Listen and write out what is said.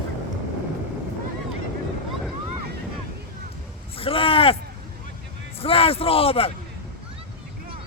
Схрест! Схрест, Роберт!